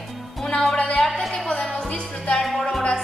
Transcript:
Una obra de arte que podemos disfrutar por horas.